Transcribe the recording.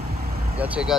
Gacek.